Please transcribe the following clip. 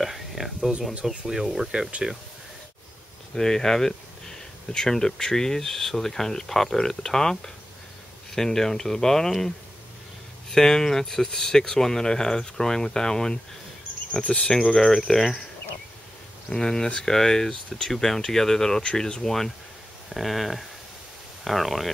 Yeah, those ones hopefully will work out too. So there you have it, the trimmed up trees, so they kind of just pop out at the top, thin down to the bottom, thin. That's the sixth one that I have growing with that one. That's a single guy right there. And then this guy is the two bound together that I'll treat as one. I don't know what I'm going to